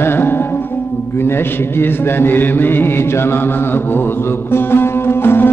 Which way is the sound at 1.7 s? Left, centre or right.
Left.